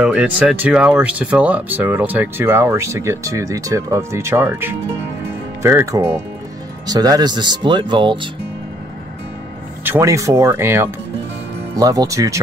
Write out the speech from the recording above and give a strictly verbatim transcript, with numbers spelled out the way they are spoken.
So it said two hours to fill up, so it'll take two hours to get to the tip of the charge. Very cool. So that is the Splitvolt twenty-four amp level two charge.